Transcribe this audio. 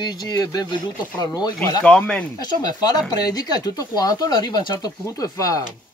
Luigi, benvenuto fra noi, qua, là. Willkommen. Insoma, fa la predica e tuto quanto, arriva a un certo punto e fa: